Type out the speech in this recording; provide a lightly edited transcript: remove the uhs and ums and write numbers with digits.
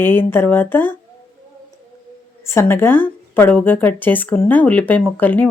అయిన తర్వాత సన్నగా పొడవుగా కట్ చేసుకున్న ఉల్లిపాయ ముక్కల్ని.